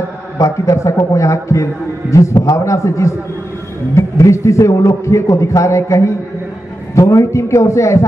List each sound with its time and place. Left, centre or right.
0.4 s a man's voice: left